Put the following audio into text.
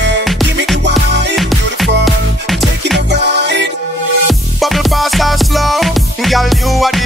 Give me the wine, beautiful. I'm taking a ride. Bubble fast or slow, girl, you are the